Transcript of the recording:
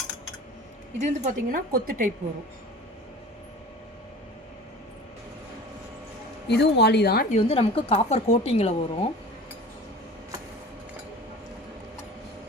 இது வந்து பார்த்திங்கன்னா கொத்து டைப் வரும். இதுவும் வாளி தான். இது வந்து நமக்கு காப்பர் கோட்டிங்கில் வரும்.